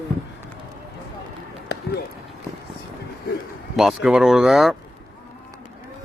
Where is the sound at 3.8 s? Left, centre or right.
Centre.